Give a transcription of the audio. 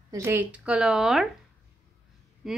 Red color.